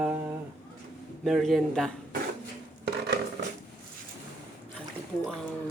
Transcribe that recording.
Merienda. Ito po ang